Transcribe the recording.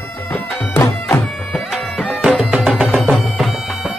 (no speech)